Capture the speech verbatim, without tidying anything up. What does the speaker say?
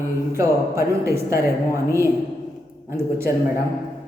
ఇంట్లో పని ఉంటే ఇస్తారేమో అని అందుకు వచ్చాను మేడం.